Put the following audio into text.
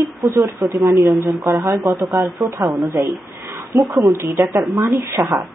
পুজোর প্রতিমা নিরঞ্জন করা হয় গতকাল প্রথা অনুযায়ী। মুখ্যমন্ত্রী ডাক্তার মানিক সাহা।